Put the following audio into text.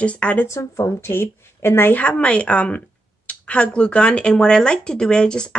Just added some foam tape, and I have my hot glue gun, and what I like to do is I just